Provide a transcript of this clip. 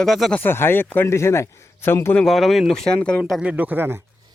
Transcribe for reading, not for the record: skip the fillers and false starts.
जगाचं कसं हा एक कंडिशन आहे. संपूर्ण वावरामध्ये नुकसान करून टाकले डुकरानं.